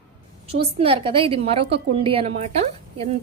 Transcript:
చూస్తున్నారు కదా, ఇది మరొక కుండీ అనమాట. ఎంత